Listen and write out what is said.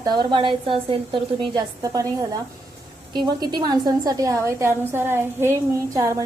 हातावर वाढायचं असेल तर तुम्ही जास्त पाणी घाला किंवा किती माणसांसाठी हवं आहे त्यानुसार आहे. हे मी 4.